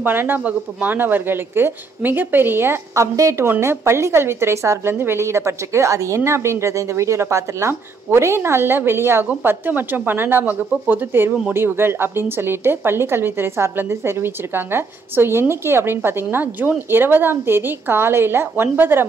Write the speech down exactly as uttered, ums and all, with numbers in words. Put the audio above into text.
பன்னெண்டாம் வகுப்பு மாணவர்களுக்கு மிகப்பெரிய அப்டேட் ஒன்று பள்ளி கல்வித்துறை சார்பிலேருந்து வெளியிடப்பட்டிருக்கு. அது என்ன அப்படின்றத இந்த வீடியோவில் பார்த்துடலாம். ஒரே நாளில் வெளியாகும் பத்து மற்றும் பன்னெண்டாம் வகுப்பு பொதுத் தேர்வு முடிவுகள் அப்படின்னு சொல்லிட்டு பள்ளி கல்வித்துறை சார்பிலேருந்து தெரிவிச்சிருக்காங்க. ஸோ என்னைக்கு அப்படின்னு பார்த்தீங்கன்னா ஜூன் இருபதாம் தேதி காலையில் ஒன்பதரை.